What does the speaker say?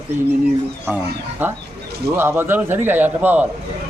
ఇన్ని నీళ్ళు. అవును. నువ్వు అబద్ధాలు సరిగా ఎట్టపోవాలి.